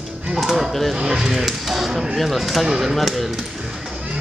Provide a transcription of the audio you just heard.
No lo puedo creer, señores y señores. Estamos viendo las hazañas del Marvel.